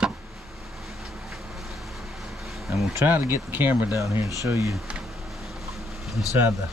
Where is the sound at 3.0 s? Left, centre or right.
Right.